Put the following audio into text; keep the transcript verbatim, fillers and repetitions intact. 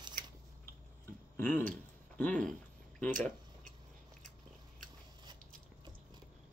Mmm. Mmm. Okay.